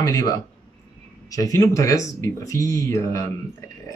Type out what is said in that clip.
اعمل إيه بقى؟ شايفين البوتاجاز بيبقى فيه.